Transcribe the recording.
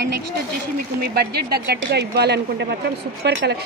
And next వచ్చేసి మీకు మీ budget తగ్గట్టుగా ఇవ్వాలనుకుంటే మాత్రం సూపర్ కలెక్షన్.